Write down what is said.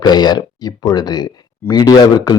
Player இப்பொழுது மீடியாவிற்குள்.